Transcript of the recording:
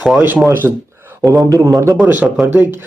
Fahiş maaşlı olan durumlarda Barış Alper de.